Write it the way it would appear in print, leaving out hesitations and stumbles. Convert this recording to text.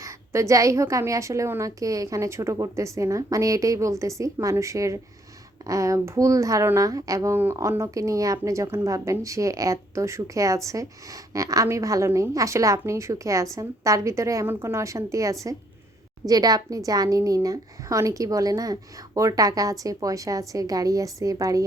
তো যাই হোক, আমি আসলে ওনাকে এখানে ছোট করতেছি না, মানে এটাই বলতেছি, মানুষের ভুল ধারণা এবং অন্যকে নিয়ে আপনি যখন ভাববেন সে এত সুখে আছে, আমি ভালো নেই, আসলে আপনিই সুখে আছেন, তার ভিতরে এমন কোনো অশান্তি আছে যেটা আপনি জানেনই না। অনেকেই বলে না, ওর টাকা আছে, পয়সা আছে, গাড়ি আছে, বাড়ি।